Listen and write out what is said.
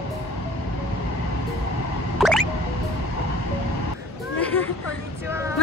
こんにちは。